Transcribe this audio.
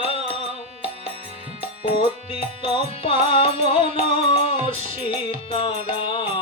পতিত পাবন সীতারাম।